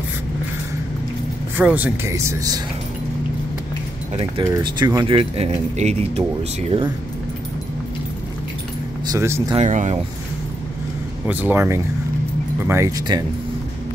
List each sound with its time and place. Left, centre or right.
1.6 s speech: centre
4.4 s speech: centre
9.1 s speech: centre
9.6 s speech: right
11.2 s speech: centre